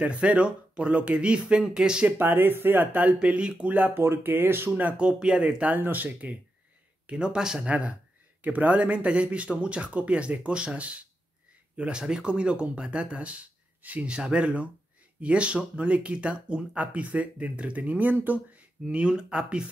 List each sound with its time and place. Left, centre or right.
0.0 s speech: right
2.1 s speech: right
3.9 s speech: right
4.6 s speech: right
5.8 s speech: right
7.1 s speech: centre
8.5 s speech: right
18.9 s speech: right